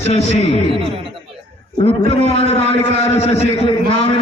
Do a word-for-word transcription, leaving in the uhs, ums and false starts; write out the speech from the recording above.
ಶಶಿ, ಉತ್ತಮವಾದ ದಾಳಿಕಾರ ಶಶಿ ಮಾವಿನ.